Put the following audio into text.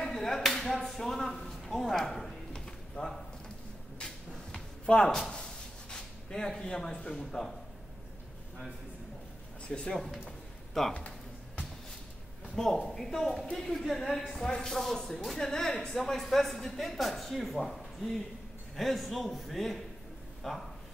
Direto ele já adiciona com wrapper. Tá? Fala! Quem aqui ia mais perguntar? Ah, eu esqueci. Esqueceu? Tá. Bom, então o que que o Generics faz para você? O Generics é uma espécie de tentativa de resolver, tá?